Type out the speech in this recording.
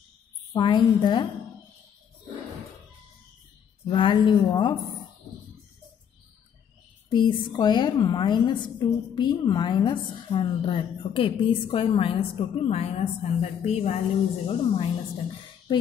Find the value of p square minus 2p minus 100. Okay, p square minus 2p minus 100. P value is equal to minus 10. இப்போ